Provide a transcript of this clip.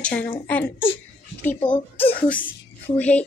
Channel and people who hate.